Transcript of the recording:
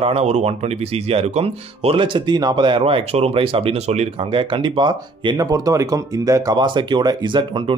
ஒரு 125 சிசியாக இருக்கும். 1,40,000 ரூபா எக்ஷோரூம் பிரைஸ் அப்படின்னு சொல்லியிருக்காங்க. கண்டிப்பாக என்னை பொறுத்த வரைக்கும் இந்த கவாசக்கியோட Z125.